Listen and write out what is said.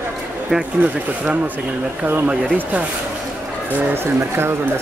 Aquí nos encontramos en el mercado mayorista. Es el mercado donde